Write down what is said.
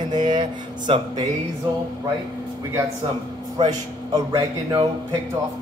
In there, some basil, right? We got some fresh oregano picked off.